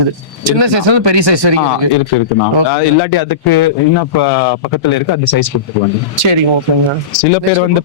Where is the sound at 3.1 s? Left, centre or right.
Left.